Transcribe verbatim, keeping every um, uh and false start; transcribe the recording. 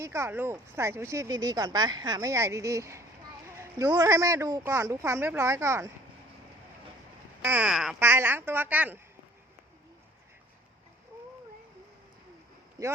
นี่ก่อนลูกใส่ชูชีพดีๆก่อนไป หาแม่ใหญ่ดีๆยูให้แม่ดูก่อนดูความเรียบร้อยก่อน อ่า ไปล้างตัวกัน